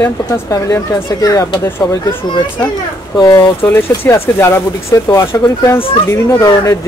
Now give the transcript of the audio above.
তো friends, family and friends থেকে আপনাদের সবাইকে শুভেচ্ছা। তো চলে এসেছি আজকে জারা বুটিক্সে। তো আশা করি ফ্রেন্ডস বিভিন্ন ধরনের।